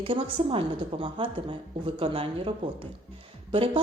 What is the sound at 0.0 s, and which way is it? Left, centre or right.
A woman's voice, right.